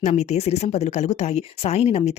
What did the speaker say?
నమ్మితే సిరి సంపదలు కలుగుతాయి. సాయిని నమ్మితే.